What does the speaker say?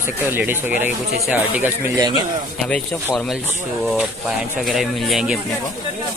सकते हो लेडीज़ वगैरह के कुछ ऐसे आर्टिकल्स मिल जाएंगे। यहाँ पे सब फॉर्मल पैंट्स वगैरह भी मिल जाएंगे अपने को।